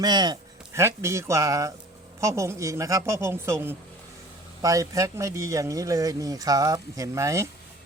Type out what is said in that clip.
แม่แพ็คดีกว่าพ่อพงอีกนะครับ พ่อพงส่ง ไปแพ็คไม่ดีอย่างนี้เลยนี่ครับ เห็นไหม